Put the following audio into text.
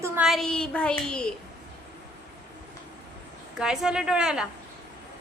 तुम्हारी भाई. काय झालं डोळ्याला?